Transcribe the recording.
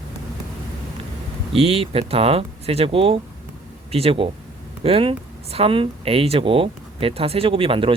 2 베타 세제곱 b제곱은 3a제곱 베타 세제곱이 만들어지죠.